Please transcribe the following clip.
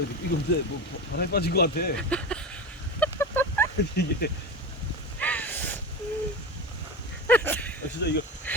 이거 근데 뭐 바다에 빠진 것 같아. 아니, 이게 아, 진짜 이거.